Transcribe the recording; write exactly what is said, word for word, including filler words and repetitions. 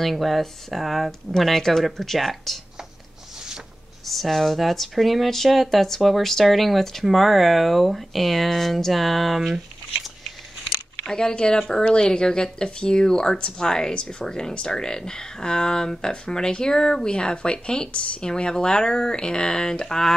With uh, when I go to project. So that's pretty much it. That's what we're starting with tomorrow. And um, I gotta get up early to go get a few art supplies before getting started. Um, but from what I hear, we have white paint and we have a ladder, and I